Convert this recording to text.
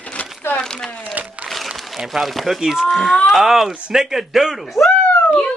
Darkman. And probably cookies. Oh, snickerdoodles. Woo! You.